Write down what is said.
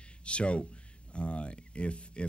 So if